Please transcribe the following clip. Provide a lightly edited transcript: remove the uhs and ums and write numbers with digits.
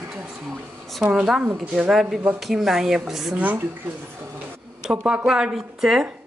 Sonradan mı gidiyor? Ver bir bakayım ben yapısına. Topaklar bitti.